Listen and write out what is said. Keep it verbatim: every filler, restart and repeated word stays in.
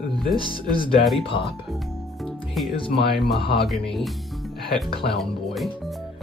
This is Daddy Pop. He is my mahogany het clown boy.